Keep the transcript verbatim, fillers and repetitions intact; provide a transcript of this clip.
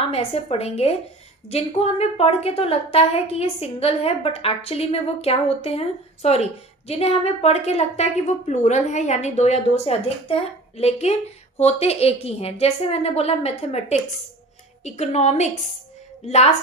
ऐसे पढ़ेंगे जिनको हमें पढ़ के तो लगता है कि ये सिंगल है, बट एक्चुअली में वो क्या होते हैं, सॉरी, जिन्हें हमें पढ़ के लगता है कि वो प्लूरल है, यानी दो या दो से अधिक है, लेकिन होते एक ही हैं। जैसे मैंने बोला mathematics, economics, last.